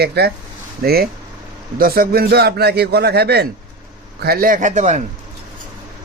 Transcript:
একটা দেখি। দর্শক বিন্দু, আপনারা কি কলা খাবেন? খাইলে খাইতে পারেন।